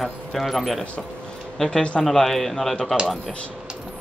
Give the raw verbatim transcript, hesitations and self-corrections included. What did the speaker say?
Tengo que cambiar esto. Es que esta no la he, no la he tocado antes.